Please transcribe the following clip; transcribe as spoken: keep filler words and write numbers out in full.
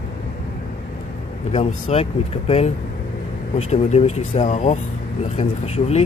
וגם מסרק, מתקפל. כמו שאתם יודעים, יש לי שיער ארוך, ולכן זה חשוב לי.